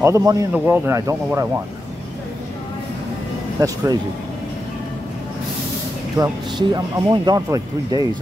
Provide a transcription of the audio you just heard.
All the money in the world and I don't know what I want. That's crazy. See, I'm only gone for like 3 days.